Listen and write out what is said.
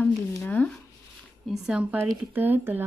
Alhamdulillah, insang pari kita telah